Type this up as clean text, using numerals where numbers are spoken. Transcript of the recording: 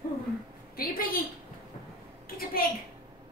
Get your piggy. Get your pig.